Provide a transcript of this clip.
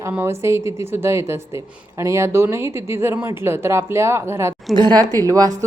अमावस्या ही तिथीसुद्धा येत असते. आणि या दोनही तिथी जर म्हटलं तर आपल्या घरातील वास्तू.